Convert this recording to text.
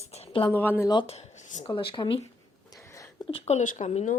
Planowany lot z koleżkami. Znaczy koleżkami, no.